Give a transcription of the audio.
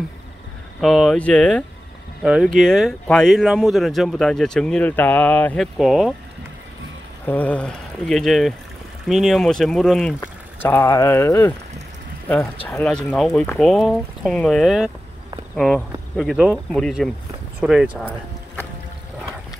이제 여기에 과일 나무들은 전부 다 이제 정리를 다 했고, 이게 이제 미니어못의 물은 잘 아직 나오고 있고, 통로에 여기도 물이 지금 수로에 잘.